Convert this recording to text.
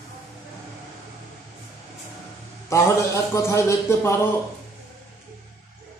তাহলে এক কথায় লিখতে পারো।